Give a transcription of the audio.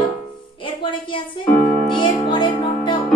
এরপরে কি আছে? ডি এর পরের নোটটা।